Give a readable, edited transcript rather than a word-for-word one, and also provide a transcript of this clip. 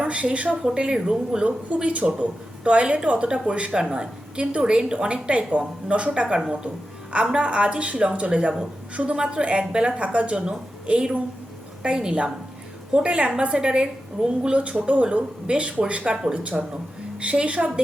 সেই সব হোটেলের রুমগুলো খুবই ছোট, টয়লেটও অতটা পরিষ্কার নয়, কিন্তু রেন্ট অনেকটাই কম, 900 টাকার মতো। আমরা আজই শিলং চলে যাব, শুধুমাত্র একবেলা থাকার জন্য এই রুমটাই নিলাম। হোটেল অ্যাম্বাসেডারের রুমগুলো ছোট হলেও বেশ পরিষ্কার পরিচ্ছন্ন। সেই সব।